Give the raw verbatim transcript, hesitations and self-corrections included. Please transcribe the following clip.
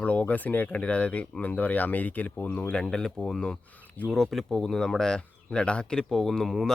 വ്ളോഗേഴ്സിനെ കണ്ടിട്ട്, അതായത് എന്താ പറയുക, അമേരിക്കയിൽ പോകുന്നു, ലണ്ടനിൽ പോകുന്നു, യൂറോപ്പിൽ പോകുന്നു, നമ്മുടെ ലഡാക്കിൽ പോകുന്നു, മൂന്നാർ.